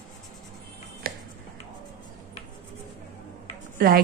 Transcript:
Like.